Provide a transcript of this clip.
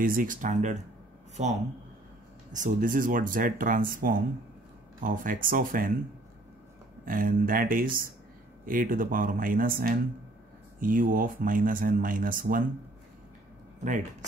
Basic standard form. So this is what Z transform of x of n, and that is a to the power minus n u of minus n minus 1, right?